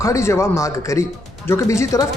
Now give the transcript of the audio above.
ઉખાડી જવા માગ કરી. જોકે બીજી તરફ.